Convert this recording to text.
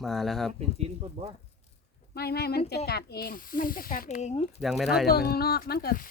มาแล้วครับ เป็นชิ้นพุดบ่ ไม่มันจะกัดเอง มันจะกัดเอง ยังไม่ได้ยังไม่ได้ เบิ่งเนาะมันก็